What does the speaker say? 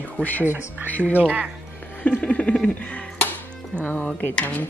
胡适吃肉，然后我给他们。